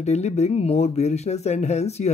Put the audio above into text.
Certainly bring more bearishness, and hence you